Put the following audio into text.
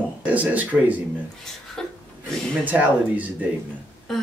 It's crazy, man. Mentalities today, man.